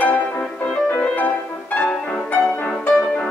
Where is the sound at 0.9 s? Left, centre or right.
Left.